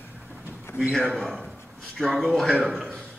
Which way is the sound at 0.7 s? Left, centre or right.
Left.